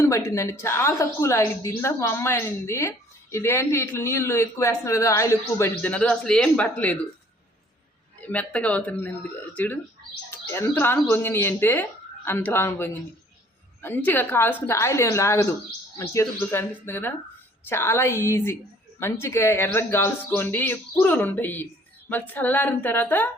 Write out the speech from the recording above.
పట్టిందండి, చాలా తక్కువ లాగిద్ది. ఇందాక మా అమ్మాయి అనింది, ఇదేంటి ఇట్లా నీళ్ళు ఎక్కువ వేస్తున్నారు కదా, ఆయిల్ ఎక్కువ పట్టిద్ది అన్నారు. అసలు ఏం పట్టలేదు, మెత్తగా అవుతుంది చూడు. ఎంత రాను పొంగినాయి అంటే అంత రాను పొంగినాయి. మంచిగా కాల్చుకుంటే ఆయిల్ ఏం లాగదు, మన చేతులకు కనిపిస్తుంది కదా. చాలా ఈజీ. మంచిగా ఎర్రగా కాల్చుకోండి, ఎక్కువ రోజులు ఉంటాయి. మళ్ళీ చల్లారిన తర్వాత.